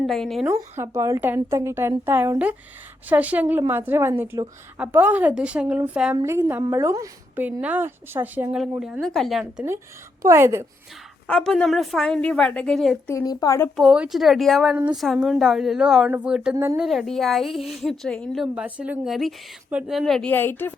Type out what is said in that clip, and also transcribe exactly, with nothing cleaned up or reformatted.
ഉണ്ടായിനേനു. അപ്പോൾ tenth uncle tenth ആയതുകൊണ്ട് Sasi uncle മാത്രമേ വന്നിട്ടുള്ളൂ. അപ്പോൾ രതീഷ് അങ്കിളും ഫാമിലി, നമ്മളും പിന്നെ ശശി അങ്കിളും കൂടിയാണ് കല്യാണത്തിന് പോയത്. അപ്പോൾ നമ്മൾ ഫൈനലി വടകര എത്തി. ഇനിയിപ്പോൾ അവിടെ പോയിട്ട് റെഡിയാവാനൊന്നും സമയം ഉണ്ടാവില്ലല്ലോ. അതുകൊണ്ട് വീട്ടിൽ നിന്ന് തന്നെ റെഡിയായി, ട്രെയിനിലും ബസ്സിലും കയറി വീട്ടിൽ നിന്ന് റെഡിയായിട്ട്.